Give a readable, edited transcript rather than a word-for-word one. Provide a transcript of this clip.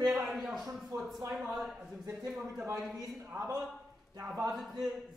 Wäre eigentlich auch schon vor zweimal, also im September mit dabei gewesen, aber da erwartete